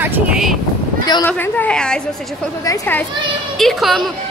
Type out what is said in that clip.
Notinha aí, deu 90 reais, ou seja, faltou 10 reais. E como